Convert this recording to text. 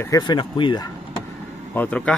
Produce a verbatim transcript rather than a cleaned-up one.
El jefe nos cuida. Otro.